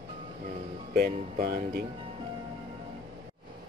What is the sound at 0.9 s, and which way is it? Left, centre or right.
Speech, right.